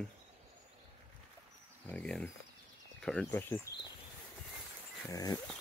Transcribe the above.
Again, currant bushes. And